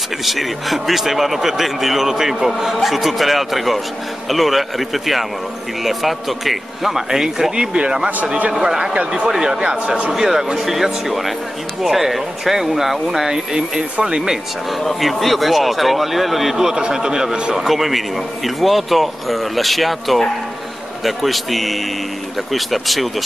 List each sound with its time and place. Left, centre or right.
0.2 s a man's voice: centre
7.5 s speech: right
9.3 s speech: centre
9.6 s speech: right
10.1 s a man's voice: centre
14.8 s a man's voice: centre
16.5 s a man's voice: centre